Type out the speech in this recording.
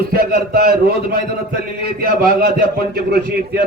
कुस्त्या करताय, रोज मैदानात चाललेली आहेत या भागात, या पंचक्रोशीत या.